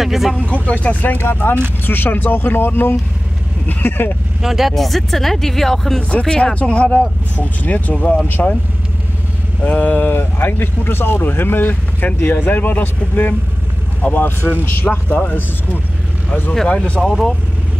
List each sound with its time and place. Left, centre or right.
0.0 s speech: centre
0.4 s speech: left
1.1 s speech: left
4.4 s speech: centre
9.6 s speech: left
17.0 s speech: centre